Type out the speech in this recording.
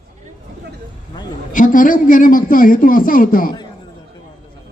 हा कार्यक्रम घेण्यामागचा हेतू असा होता.